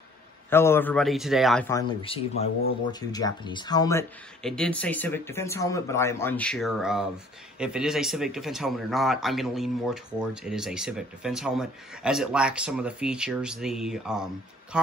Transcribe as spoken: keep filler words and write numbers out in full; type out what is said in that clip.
Hello everybody, today I finally received my World War Two Japanese helmet. It did say Civic Defense Helmet, but I am unsure of if it is a Civic Defense Helmet or not. I'm going to lean more towards it is a Civic Defense Helmet, as it lacks some of the features the um,